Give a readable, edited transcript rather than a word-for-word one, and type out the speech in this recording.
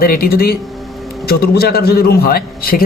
এটি যদি চতুর্ভুজাকার যদি রুম হয়, সেক্ষেত্রে।